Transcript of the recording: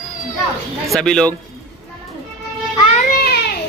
सभी लोग।